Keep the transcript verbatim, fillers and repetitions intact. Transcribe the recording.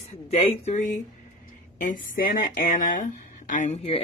Day three in Santa Ana. I'm here.